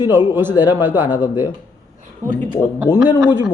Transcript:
얼굴 어디서 내란 말도 안 하던데요. 뭐, 못 내는 거지. 뭐.